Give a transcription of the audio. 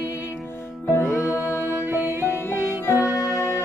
Rolling.